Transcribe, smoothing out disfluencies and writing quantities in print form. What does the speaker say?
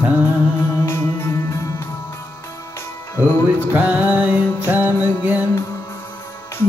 Time. Oh, it's crying time again.